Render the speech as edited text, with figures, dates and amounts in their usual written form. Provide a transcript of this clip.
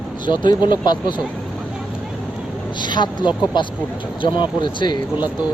যতই বলুক 5 বছর, 7 লক্ষ পাসপোর্ট জমা পড়েছে, এগুলা তো।